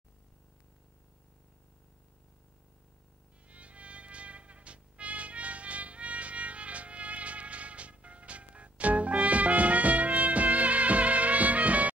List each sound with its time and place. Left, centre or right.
3.4 s music: right